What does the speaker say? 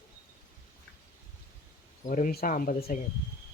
1 நிமிஷம் 50 செகண்ட்.